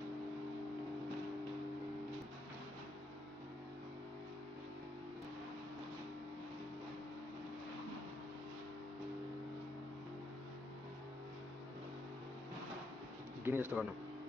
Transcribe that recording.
गिने जस्तो गर्नु।